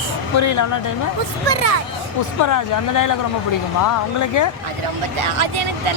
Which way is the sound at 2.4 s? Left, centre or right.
Left.